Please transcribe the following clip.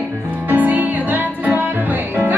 See your lanterns wide awake.